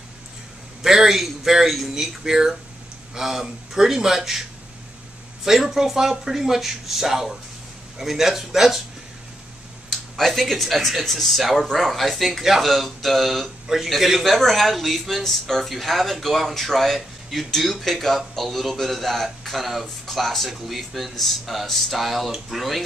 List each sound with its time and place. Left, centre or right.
0.8 s speech: centre
5.4 s speech: centre
9.8 s speech: centre